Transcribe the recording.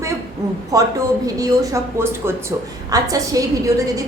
photo video সব post করছো, আচ্ছা সেই ভিডিওটা যদি